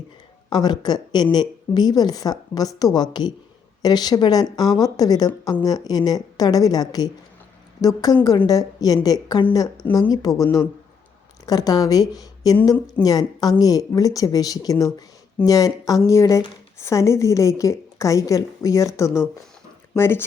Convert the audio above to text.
അവർക്ക് എന്നെ ബീഭത്സ വസ്തുവാക്കി. രക്ഷപ്പെടാൻ ആവാത്തവിധം അങ്ങ് എന്നെ തടവിലാക്കി. ദുഃഖം കൊണ്ട് എന്റെ കണ്ണ് മങ്ങിപ്പോകുന്നു. കർത്താവേ, എന്നും ഞാൻ അങ്ങയെ വിളിച്ചപേക്ഷിക്കുന്നു. ഞാൻ അങ്ങയുടെ സന്നിധിയിലേക്ക് കൈകൾ ഉയർത്തുന്നു. മരിച്ച.